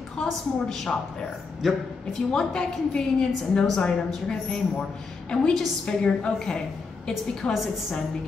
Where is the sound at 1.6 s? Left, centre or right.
Centre.